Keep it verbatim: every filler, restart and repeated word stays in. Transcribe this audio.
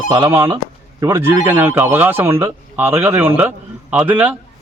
സ്ഥലമാണ്. ഇവിടെ ജീവിക്കാൻ ഞങ്ങൾക്ക് അവകാശമുണ്ട്, അർഹതയുണ്ട്. അതിന്.